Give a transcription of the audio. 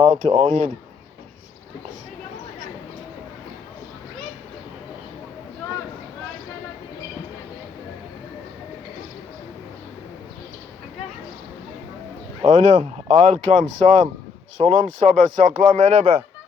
6, 17. Önüm, arkam, sağım, solum sobe, sakla menebe.